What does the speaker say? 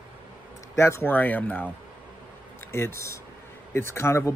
That's where I am now. It's kind of a